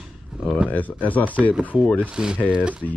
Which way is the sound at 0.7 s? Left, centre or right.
Left.